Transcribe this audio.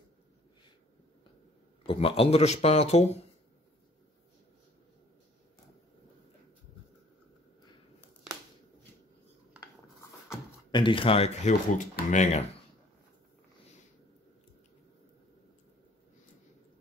Op mijn andere spatel. En die ga ik heel goed mengen.